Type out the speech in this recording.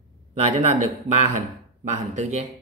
Là chúng ta được ba hình tứ giác.